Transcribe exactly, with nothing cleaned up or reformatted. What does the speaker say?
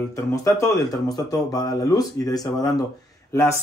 termostato, del termostato va a la luz y de ahí se va dando. Las